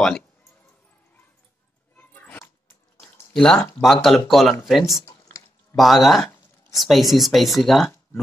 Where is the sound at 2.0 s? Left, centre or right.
Left.